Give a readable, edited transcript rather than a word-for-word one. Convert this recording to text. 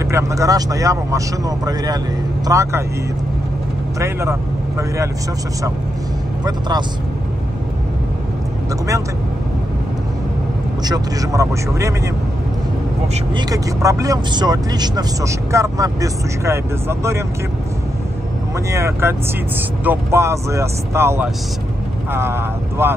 Прям на гараж, на яму, машину проверяли, трака и трейлера проверяли, все-все-все. В этот раз документы, учет режима рабочего времени. В общем, никаких проблем, все отлично, все шикарно, без сучка и без задоринки. Мне катить до базы осталось